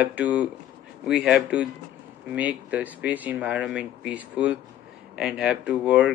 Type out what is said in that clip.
We have to make the space environment peaceful and have to work.